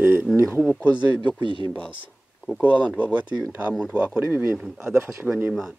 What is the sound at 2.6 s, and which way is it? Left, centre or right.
Speech, right.